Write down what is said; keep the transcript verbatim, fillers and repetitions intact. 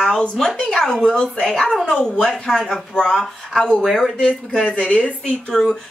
One thing I will say, I don't know what kind of bra I will wear with this because it is see-through.